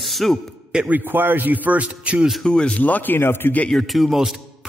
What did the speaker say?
Soup. It requires you first choose who is lucky enough to get your two most